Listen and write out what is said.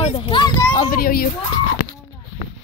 I'll video you.